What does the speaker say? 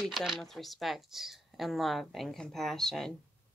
Treat them with respect and love and compassion.